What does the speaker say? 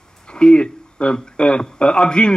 И обвинить.